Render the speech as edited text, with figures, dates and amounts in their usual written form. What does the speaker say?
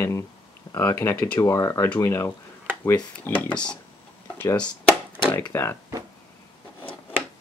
And connected to our Arduino with ease, just like that.